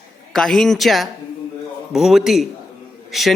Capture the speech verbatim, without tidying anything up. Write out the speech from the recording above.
काहींच्या भोवती. शनी.